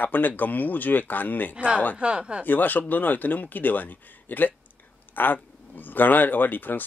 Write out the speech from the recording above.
આપણને ગમવું જોઈએ કાનને ગાવાનું, એવા શબ્દો ન હોય તો એને મૂકી દેવાની. એટલે આ ઘણા એવા ડિફરન્સ.